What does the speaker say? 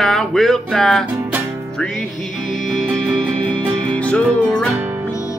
I will die free. So rock me.